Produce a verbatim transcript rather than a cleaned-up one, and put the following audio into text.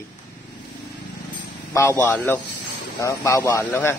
Bao bền luôn. Đó, bao bền luôn ha.